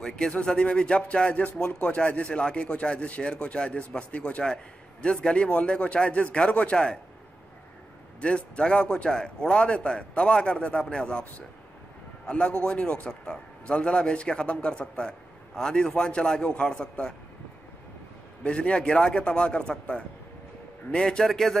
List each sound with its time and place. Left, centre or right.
0.0 s speech: centre
8.2 s a man's voice: centre
12.3 s a man's voice: centre
18.4 s a man's voice: centre